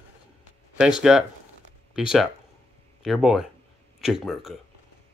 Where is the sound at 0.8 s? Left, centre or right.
Centre.